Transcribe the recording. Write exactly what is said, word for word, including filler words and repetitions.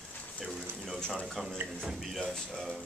They were, you know, trying to come in and, and beat us. Uh,